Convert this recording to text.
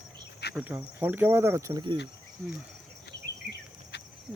ওটা front camera দেখাচ্ছ নাকি? হুম।